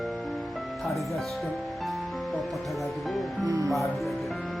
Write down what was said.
다리가 지금 뻣뻣해가지고 마비가 되는.